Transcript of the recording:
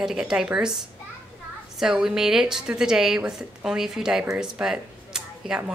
Had to get diapers. So we made it through the day with only a few diapers, but we got more.